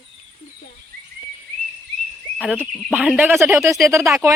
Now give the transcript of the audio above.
आता तू भांड कसं ठेवतेस ते तर दाखवा.